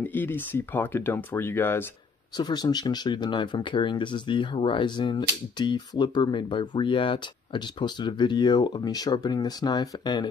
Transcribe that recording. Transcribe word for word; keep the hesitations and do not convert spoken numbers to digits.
An E D C pocket dump for you guys. So first I'm just going to show you the knife I'm carrying. This is the Horizon D Flipper made by Reate. I just posted a video of me sharpening this knife and